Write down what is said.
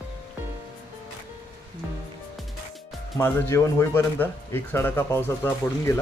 माझं जेवण होईपर्यंत एक सडाका पावसाचा पडून गेला.